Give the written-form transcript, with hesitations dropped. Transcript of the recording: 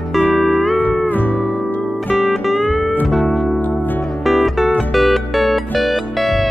(no speech)